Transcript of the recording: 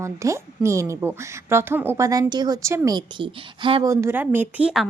মধ্যে নিয়ে নিব। প্রথম উপাদানটি হচ্ছে মেথি। হ্যাঁ বন্ধুরা, মেথি।